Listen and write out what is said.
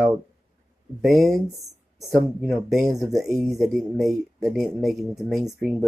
Bands, some, bands of the 80s that didn't make it into mainstream, but